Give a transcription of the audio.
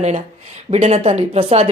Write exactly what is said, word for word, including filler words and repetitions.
బిడ్డన తండ్రి ప్రసాద్.